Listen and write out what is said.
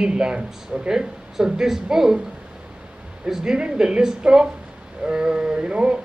Lands. Okay, so this book is giving the list of